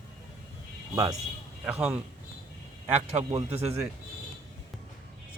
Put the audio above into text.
বাস, এখন এক ঠক বলতেছে যে।